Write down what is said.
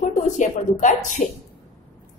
ખોટું છે, પણ દુકાન છે.